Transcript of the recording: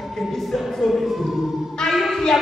Kebisɛm sɛ Okristoni. Are you here?